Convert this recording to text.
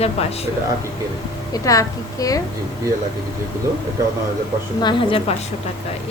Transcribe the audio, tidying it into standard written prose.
500। এটা আকিকের। এটা আকিকের। জি, রিয়েল আকিক যেগুলো, এটাও 9500। 9500 টাকা।